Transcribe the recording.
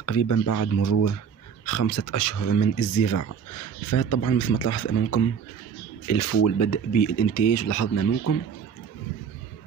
تقريبا بعد مرور 5 أشهر من الزراعة. فطبعا مثل ما تلاحظ أمامكم الفول بدأ بالإنتاج، لاحظنا أمامكم.